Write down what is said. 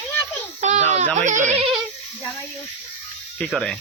জামাই কি করে? কি করে?